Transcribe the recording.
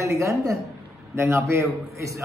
ගන්න. දැන් අපේ.